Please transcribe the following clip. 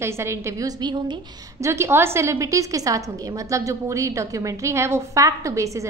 कई सारे इंटरव्यूज भी होंगे जो कि और सेलिब्रिटीज़ के साथ होंगे। मतलब जो पूरी डॉक्यूमेंट्री है वो फैक्ट बेसिस।